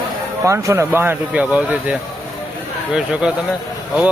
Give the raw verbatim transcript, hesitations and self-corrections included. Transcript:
પાંચસો ને બાસઠ રૂપિયા ભાવ છે. જોઈ શકો તમે. હવે.